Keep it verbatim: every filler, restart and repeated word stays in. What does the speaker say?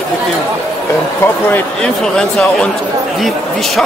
Mit dem ähm, Corporate Influencer und wie, wie schafft